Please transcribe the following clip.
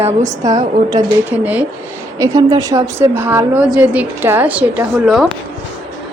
ব্যবস্থা ওটা দেখে নেই। এখানকার সবচেয়ে ভালো যে দিকটা সেটা হলো।